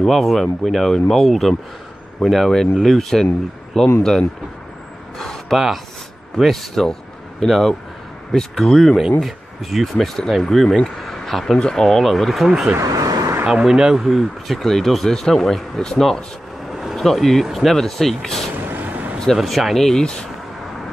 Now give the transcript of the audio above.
Rotherham, we know in Maldon, we know in Luton, London, Bath, Bristol. You know, this grooming, this euphemistic name grooming, happens all over the country. And we know who particularly does this, don't we? It's not you, it's never the Sikhs, it's never the Chinese.